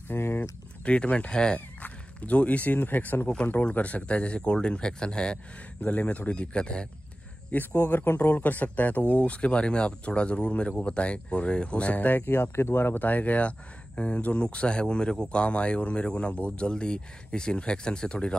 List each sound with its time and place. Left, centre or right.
0.1 s speech: left
0.8 s speech: left
1.8 s speech: left
3.3 s speech: left
7.5 s speech: left
12.4 s speech: left; by 18.4 s centre